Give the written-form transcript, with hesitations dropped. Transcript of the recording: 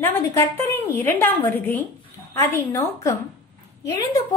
நமது கர்த்தரின் இரண்டாம் வருகை, அதன் நோக்கம் இழந்து